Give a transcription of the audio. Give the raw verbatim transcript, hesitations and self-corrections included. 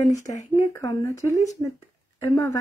Bin ich da hingekommen? Natürlich mit immer